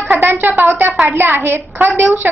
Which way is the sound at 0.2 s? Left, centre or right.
Right.